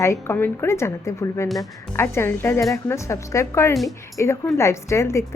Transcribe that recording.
Like comment করে জানাতে ভুলবেন না। আর চ্যানেলটা যারা এখনও সাবস্ক্রাইব করেনি, এরকম লাইফস্টাইল দেখতে।